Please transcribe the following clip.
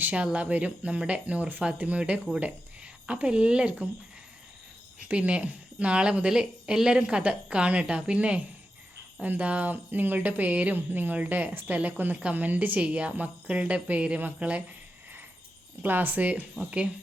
ഇൻഷാ അല്ലാ വരും നമ്മുടെ നൂർ ഫാത്തിമയുടെ കൂടെ. അപ്പോൾ എല്ലാവർക്കും പിന്നെ നാളെ മുതൽ എല്ലാവരും കഥ കാണുക. പിന്നെ എന്താ നിങ്ങളുടെ പേരും നിങ്ങളുടെ സ്ഥലമൊക്കെ ഒന്ന് കമൻറ്റ് ചെയ്യുക. മക്കളുടെ പേര്, മക്കളെ ക്ലാസ് ഒക്കെ.